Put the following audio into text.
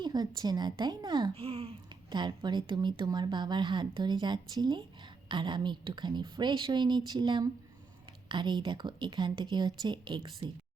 হচ্ছে না, তাই না? হ্যাঁ। তারপরে তুমি তোমার বাবার হাত ধরে যাচ্ছিলে আর আমি একটুখানি ফ্রেশ হয়ে নিচ্ছিলাম। আর এই দেখো, এখান থেকে হচ্ছে এক্সিট।